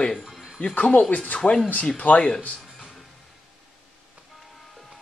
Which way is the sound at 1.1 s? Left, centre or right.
Left.